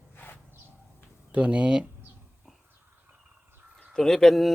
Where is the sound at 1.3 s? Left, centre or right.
Right.